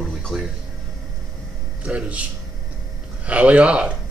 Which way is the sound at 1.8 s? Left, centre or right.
Centre.